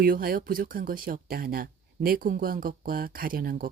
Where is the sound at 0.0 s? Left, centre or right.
Right.